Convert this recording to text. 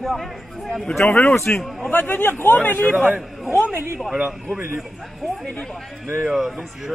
Mais t'es en vélo aussi. On va devenir gros mais libre. Gros mais libre. Voilà, gros mais libre. Gros mais libre. Mais donc je.